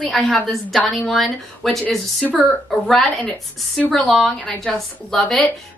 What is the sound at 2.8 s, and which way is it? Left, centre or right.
A woman's voice, centre.